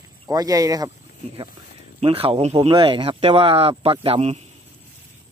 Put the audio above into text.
กอใหญ่เลยครับ นี่ครับ เหมือนเขาของผมเลยนะครับ แต่ว่าปักดำ